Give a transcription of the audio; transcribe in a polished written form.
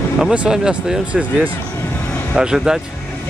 А мы с вами остаемся здесь ожидать.